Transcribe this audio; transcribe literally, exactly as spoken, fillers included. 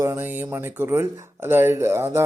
ഈ മണിക്കൂറിൽ. അതായത് അതാ.